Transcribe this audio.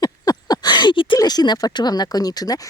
I tyle się napatrzyłam na koniczynę.